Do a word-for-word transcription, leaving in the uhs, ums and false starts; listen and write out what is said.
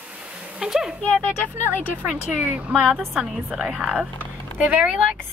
And yeah, yeah, they're definitely different to my other sunnies that I have. They're very like